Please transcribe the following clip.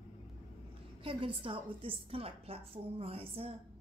Okay, I'm going to start with this kind of like platform riser.